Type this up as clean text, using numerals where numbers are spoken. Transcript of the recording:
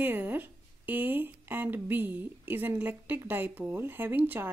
Here A and B is an electric dipole having charge.